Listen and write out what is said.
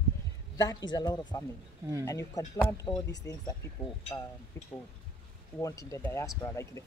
That is a lot of farming. And you can plant all these things that people want in the diaspora, like the